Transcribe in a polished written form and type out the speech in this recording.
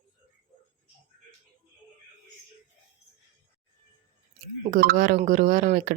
గురువారం గురువారం ఇక్కడ.